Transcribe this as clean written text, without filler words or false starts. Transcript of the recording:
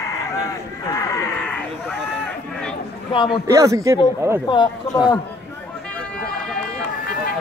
Come on, He hasn't given it though, has he? Come on.